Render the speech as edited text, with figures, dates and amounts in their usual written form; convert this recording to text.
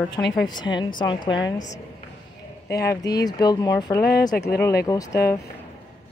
25 cents on clearance. They have these build more for less, like little Lego stuff.